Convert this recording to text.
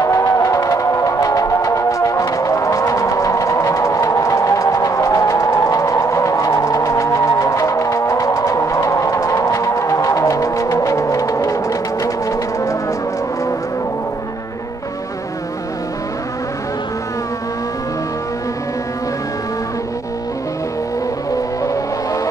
(no speech)